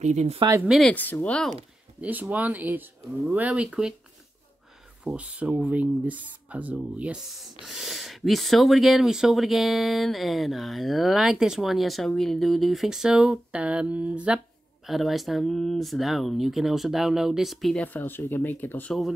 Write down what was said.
In 5 minutes. Wow, this one is very quick for solving this puzzle. Yes, we solve it again, we solve it again, and I like this one. Yes, I really do. Do you think so? Thumbs up, otherwise thumbs down. You can also download this PDF file so you can make it or solve it.